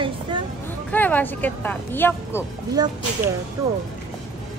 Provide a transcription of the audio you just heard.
있어? 칼 맛있겠다. 미역국. 미역국에 또.